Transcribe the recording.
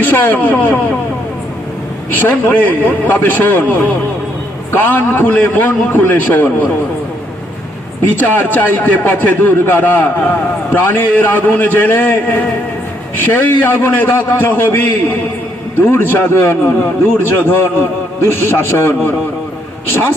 শোন, শোন রে, তবে শোন, কান খুলে মন খুলে শোন। বিচার চাইতে পথে দুর্গারা প্রাণের আগুন জেলে, সেই আগুনে দগ্ধ হবি দুর্যোধন, দুর্যোধন, দুঃশাসন।